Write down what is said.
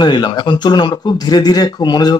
নিলাম। এখন চলুন আমরা খুব ধীরে ধীরে খুব মনোযোগ।